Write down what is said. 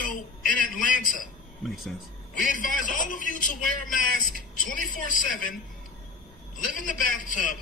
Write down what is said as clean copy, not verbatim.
In Atlanta. Makes sense. We advise all of you to wear a mask 24/7, live in the bathtub.